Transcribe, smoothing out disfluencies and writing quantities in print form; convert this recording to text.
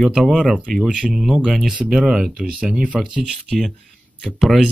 Товаров, и очень много они собирают. То есть они фактически как паразиты.